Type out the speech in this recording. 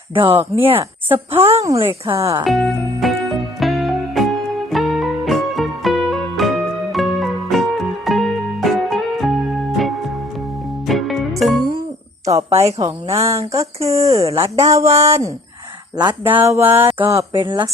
ดอกเนี่ยสะพรั่งเลยค่ะ ซุ้มต่อไปของนางก็คือลัดดาวัน ลัดดาวันก็เป็นลัก